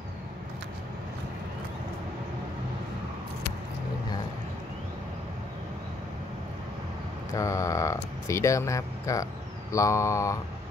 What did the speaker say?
นี่ฮะ ก็ สีเดิมนะครับก็รอ